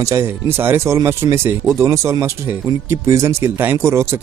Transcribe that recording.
पहुंचाया है। इन सारे सोल मास्टर में से वो दोनों सोल मास्टर है, उनकी fusion skill time को रोक सकते।